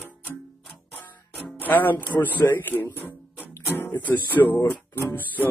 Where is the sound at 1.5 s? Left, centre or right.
Left.